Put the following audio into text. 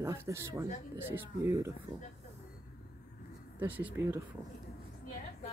Love this one. This is beautiful. This is beautiful.